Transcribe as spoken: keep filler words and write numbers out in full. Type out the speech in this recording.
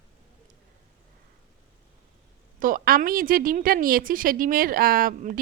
তো আমি যে ডিমটা নিয়েছি সেই ডিমের।